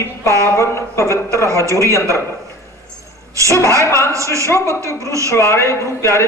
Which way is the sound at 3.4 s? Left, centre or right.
Right.